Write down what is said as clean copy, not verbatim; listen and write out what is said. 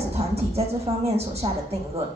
团体在这方面所下的定论。